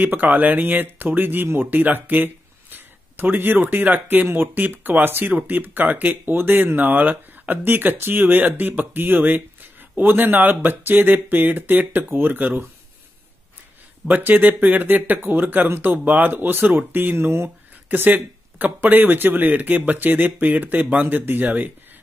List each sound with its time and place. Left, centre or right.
0.0 s speech: right
14.0 s speech: right